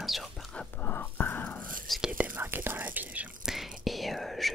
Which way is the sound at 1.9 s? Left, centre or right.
Centre.